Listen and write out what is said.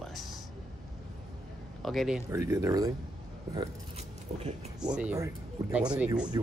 Us. Oke, Din. Are you getting everything? All right. Okay. Well, See you all right. Well, next week. You